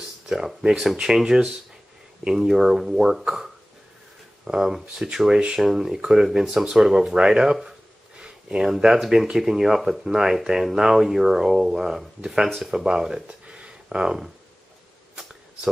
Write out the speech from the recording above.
Make some changes in your work situation. It could have been some sort of a write-up, and that's been keeping you up at night, and now you're all defensive about it. So